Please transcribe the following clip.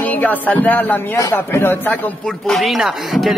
Nigga, saldrá a la mierda, pero está con purpurina.